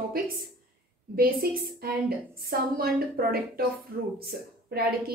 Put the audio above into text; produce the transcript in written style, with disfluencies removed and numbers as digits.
Topics: basics and sum and product of roots. Radicali.